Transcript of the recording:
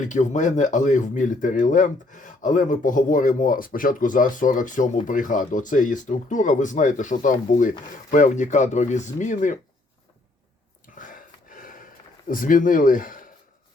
Тільки в мене, але й в Military Land. Але ми поговоримо спочатку за 47-му бригаду. Це її структура. Ви знаєте, що там були певні кадрові зміни. Змінили.